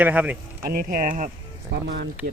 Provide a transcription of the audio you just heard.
ช่ไหมครับนี่ อันนี้แท้ครับ ประมาณ